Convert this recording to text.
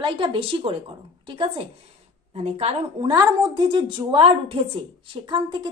অ্যাপ্লাইটা বেশি করে করো, ঠিক আছে? মানে কারণ ওনার মধ্যে যে জোয়ার উঠেছে সেখান থেকে।